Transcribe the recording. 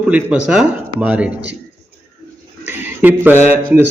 லிட்மஸாக மாறிடுச்சு. இப்போ இந்த